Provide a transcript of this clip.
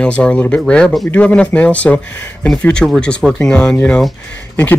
Males are a little bit rare, but we do have enough males, so in the future we're just working on, you know,